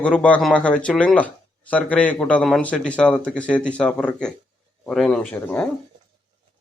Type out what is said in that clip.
குருபாகமாக வச்சுள்ளைங்களா? சர்க்கரையை கூட்டாத மண் சட்டி சாதத்துக்கு சேர்த்தி சாப்பிட்றதுக்கு. ஒரே நிமிஷம் இருங்க.